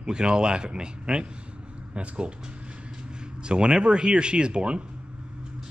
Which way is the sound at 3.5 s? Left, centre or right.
Right.